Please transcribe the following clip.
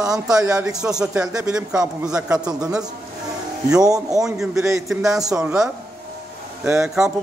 Antalya Rixos Otel'de bilim kampımıza katıldınız. Yoğun 10 gün bir eğitimden sonra kampı.